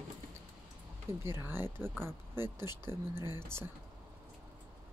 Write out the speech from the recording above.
Выбирает, выкапывает то, что ему нравится.